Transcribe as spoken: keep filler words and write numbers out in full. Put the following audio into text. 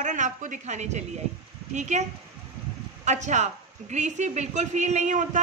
आपको दिखाने चली आई, ठीक है। अच्छा, ग्रीसी बिल्कुल फील नहीं होता।